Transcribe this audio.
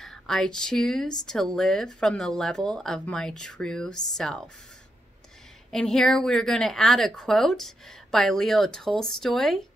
I choose to live from the level of my true self. And here we're going to add a quote by Leo Tolstoy.